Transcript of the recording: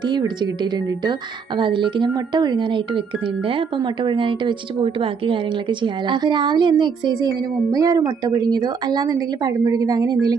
തീ പിടിച്ച് കിട്ടിയിട്ടുണ്ട് കേട്ടോ. അപ്പോൾ അതിലേക്ക് ഞാൻ മുട്ട പുഴുങ്ങാനായിട്ട് വെക്കുന്നുണ്ട്. അപ്പോൾ മുട്ട പുഴുങ്ങാനായിട്ട് വെച്ചിട്ട് പോയിട്ട് ബാക്കി കാര്യങ്ങളൊക്കെ ചെയ്യാമല്ലോ. അപ്പോൾ രാവിലെ ഒന്ന് എക്സസൈസ് ചെയ്യുന്നതിന് മുമ്പ് ഞാൻ ഒരു മുട്ട പുഴുങ്ങിയതോ അല്ലാന്നുണ്ടെങ്കിൽ പഴം പുഴുങ്ങിയതോ അങ്ങനെ എന്തെങ്കിലും.